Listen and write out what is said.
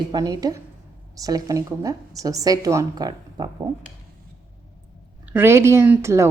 பண்ணிவிட்டு செலக்ட் பண்ணிக்கோங்க. So set one card பார்ப்போம். Radiant love.